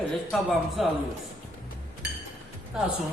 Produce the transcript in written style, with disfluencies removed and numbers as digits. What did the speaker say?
Böyle tabağımıza alıyoruz. Daha sonra